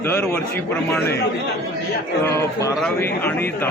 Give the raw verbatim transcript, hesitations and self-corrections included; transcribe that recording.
दरवर्षीप्रमाणे अ, बारावी आणि दहा.